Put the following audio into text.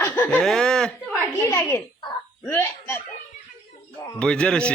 কি লাগিল? বৈজাৰ হৈছে।